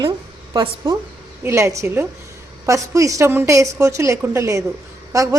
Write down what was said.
పసుపు, ఇలాచీలు. పసుపు ఇష్టం ఉంటే వేసుకోవచ్చు, లేకుంటే లేదు. కాకపోతే.